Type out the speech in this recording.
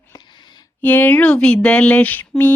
ஏழுவித Lakshmi.